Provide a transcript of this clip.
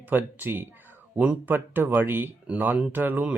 பற்றி உண்பட்ட வழி நன்றலும்.